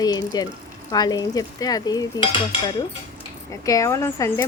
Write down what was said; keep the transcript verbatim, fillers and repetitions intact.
ఏంటి అని. వాళ్ళు ఏం చెప్తే అది తీసుకొస్తారు. కేవలం సండే.